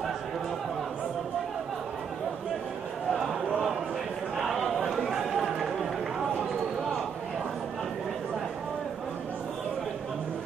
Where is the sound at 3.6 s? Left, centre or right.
Centre.